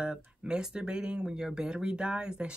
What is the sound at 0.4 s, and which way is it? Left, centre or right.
Speech, centre.